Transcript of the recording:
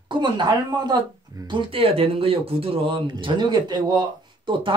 그러면 날마다 불 떼야 되는 거예요. 구들은. 저녁에 떼고 또.